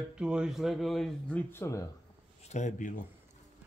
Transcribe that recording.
Tu izlegala iz Lipsane. Šta je bilo?